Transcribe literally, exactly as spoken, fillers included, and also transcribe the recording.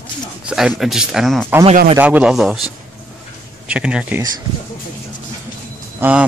So I, I just, I don't know. Oh my god, my dog would love those. Chicken jerkies. Um.